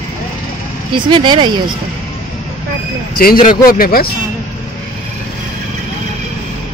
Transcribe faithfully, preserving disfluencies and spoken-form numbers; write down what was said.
किसमें दे रही है उसको? चेंज रखो अपने पास.